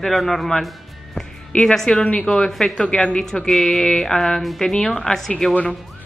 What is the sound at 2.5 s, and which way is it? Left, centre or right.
Speech, centre.